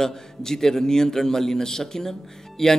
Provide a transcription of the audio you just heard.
जितेर नियन्त्रणमा लिन सकिनन्। या।